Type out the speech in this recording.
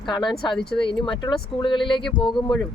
കാണാൻ സാധിച്ചത്. ഇനി മറ്റുള്ള സ്കൂളുകളിലേക്ക് പോകുമ്പോഴും.